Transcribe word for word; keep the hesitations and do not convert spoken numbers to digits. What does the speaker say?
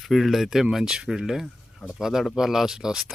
Field అయితే మంచి ఫీల్డే. అడపాదడపా లాసులు వస్తాయి.